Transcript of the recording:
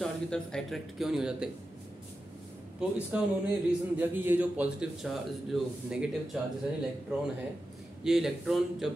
Charge की तरफ attract क्यों नहीं हो जाते? तो इसका उन्होंने रीज़न दिया कि ये जो पॉजिटिव चार्ज, जो नेगेटिव चार्जेस हैं, इलेक्ट्रॉन है, ये इलेक्ट्रॉन जब